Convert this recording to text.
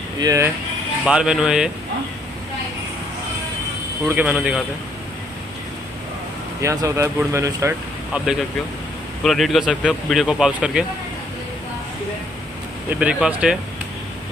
ये है बार मेनू है, ये फूड के मेनू दिखाते हैं। यहाँ से होता है food menu start, आप देख सकते हो, पूरा रीड कर सकते हो वीडियो को पॉज करके। ये ब्रेकफास्ट है।